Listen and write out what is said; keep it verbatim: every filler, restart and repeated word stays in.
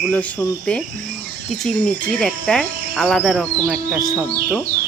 গুলো শুনতে কিচিরমিচির একটা আলাদা রকম একটা শব্দ।